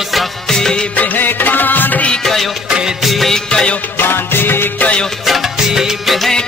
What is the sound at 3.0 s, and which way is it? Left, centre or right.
Music of bollywood, centre.